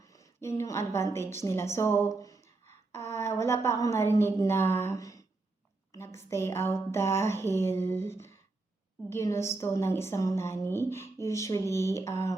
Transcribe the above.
Yun yung advantage nila. So, wala pa akong narinig na nagstay out dahil ginusto ng isang nanny. Usually,